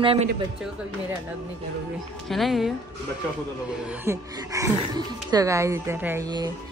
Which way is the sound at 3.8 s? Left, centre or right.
Centre.